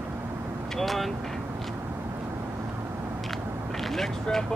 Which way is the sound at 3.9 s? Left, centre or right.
Centre.